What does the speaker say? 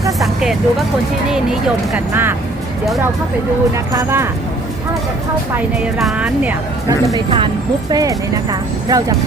ก็สังเกตดูว่าคนที่นี่นิยมกันมาก เดี๋ยวเราเข้าไปดูนะคะว่า ถ้าจะเข้าไปในร้านเนี่ย เราจะไปทานบุฟเฟ่ต์เนี่ยนะคะ เราจะ